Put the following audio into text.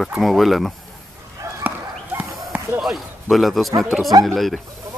Cómo vuela, ¿no? Vuela 2 metros en el aire.